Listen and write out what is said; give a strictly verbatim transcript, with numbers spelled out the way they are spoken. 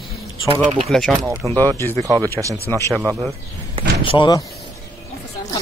Sonra bu pləkanın altında gizli kabel kəsintisini aşkarladıq. Sonra.